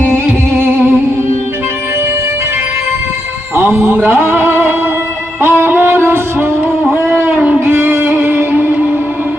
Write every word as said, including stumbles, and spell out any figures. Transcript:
আমরা অমর সঙ্গী।